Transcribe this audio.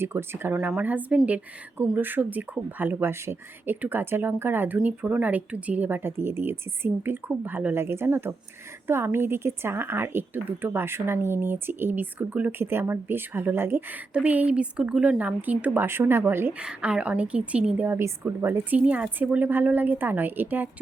করছি, কারণ আমার হাজব্যান্ডের কুমড়োর সবজি খুব ভালোবাসে। একটু কাঁচা লঙ্কা, রাঁধুনি ফোড়ন আর একটু জিরে বাটা দিয়ে দিয়েছি, সিম্পল, খুব ভালো লাগে জানো তো। তো আমি এদিকে চা আর একটু দুটো বাসনা নিয়ে নিয়েছি। এই বিস্কুটগুলো খেতে আমার বেশ ভালো লাগে, তবে এই বিস্কুটগুলোর নাম কিন্তু বাসনা বলে, আর অনেকেই চিনি দেওয়া বিস্কুট বলে। চিনি আছে বলে ভালো লাগে তা নয়, এটা।